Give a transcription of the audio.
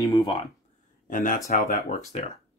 You move on. And that's how that works there.